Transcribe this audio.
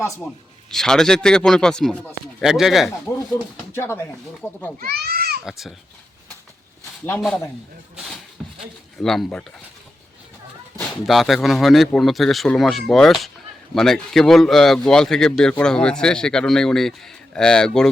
5 মণ। 4.5 থেকে 4.75 মণ এক জায়গায়। না, গরু উঁচাটা দেখেন, গরু কতটা উঁচা। আচ্ছা। লম্বাটা দেখেন। লাম্বাটা। দাঁত এখনো হয়নি, 15 থেকে 16 মাস বয়স, মানে কেবল গোয়াল থেকে বের করা হয়েছে, সে কারণে উনি গরু।